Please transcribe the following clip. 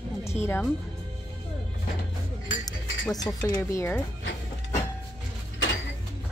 Antietam. Whistle for your beer.